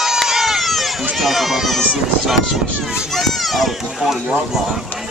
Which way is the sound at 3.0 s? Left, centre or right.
Centre.